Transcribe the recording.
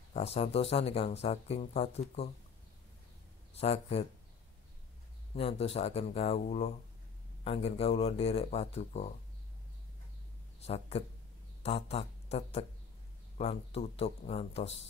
Kasantosan ingkang saking Paduka saged nyantosaken kawula, anggen kawula nderek Paduka saged tatak tetek lan tutuk ngantos.